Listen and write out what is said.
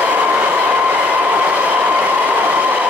(no speech)